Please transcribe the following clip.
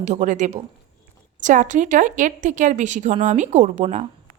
করে দেব। চাটনিটা এর থেকে আর বেশি ঘন আমি করব না।